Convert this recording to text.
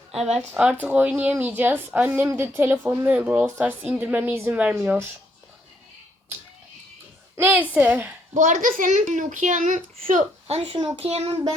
Evet. Artık oynayamayacağız. Annem de telefonuna Brawl Stars indirmeme izin vermiyor. Neyse. Bu arada senin Nokia'nın şu, hani şu Nokia'nın ben